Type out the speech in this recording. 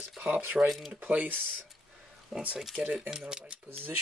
This pops right into place once I get it in the right position.